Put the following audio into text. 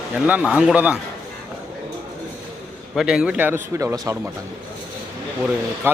எல்லாம் நான் கூட தான். பட் எங்கள் வீட்டில் யாரும் ஸ்வீட் அவ்வளோ சாப்பிட மாட்டாங்க. ஒரு கால்.